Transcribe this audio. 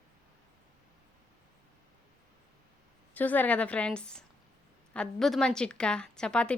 చూసారు కదా ఫ్రెండ్స్, అద్భుతమైన చిట్కా. చపాతీ.